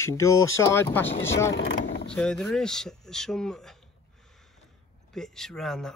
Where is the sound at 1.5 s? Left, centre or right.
Left.